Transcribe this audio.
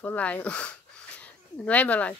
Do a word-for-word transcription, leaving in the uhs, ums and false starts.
Pro Lion. Lembra, Lion?